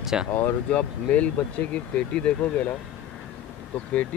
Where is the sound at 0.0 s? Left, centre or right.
Centre.